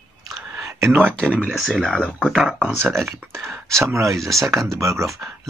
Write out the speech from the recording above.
النوع الثاني من الأسئلة على القطعة answer أجب. Summarize the second paragraph.